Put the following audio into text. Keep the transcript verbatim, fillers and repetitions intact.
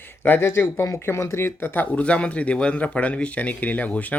राज्याचे उपमुख्यमंत्री तथा ऊर्जामंत्री देवेंद्र फडणवीस यांनी केलेल्या घोषणा.